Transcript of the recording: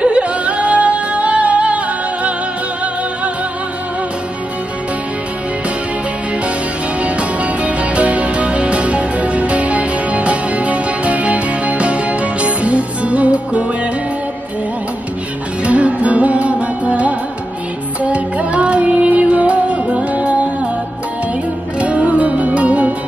季節を超えてあなたはまた世界を終わってゆく。